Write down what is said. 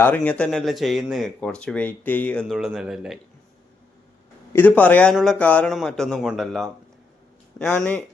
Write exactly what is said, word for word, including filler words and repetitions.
എല്ലാവരും ഇങ്ങനെ തന്നെയല്ലേ ചെയ്യുന്നത്, കുറച്ച് വെയിറ്റ് ചെയ്യ് എന്നുള്ള നിലയിലായി. ഇത് പറയാനുള്ള കാരണം മറ്റൊന്നും കൊണ്ടല്ല, ഞാൻ.